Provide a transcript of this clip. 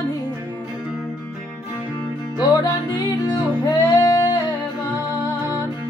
Here. Lord, I need a little heaven.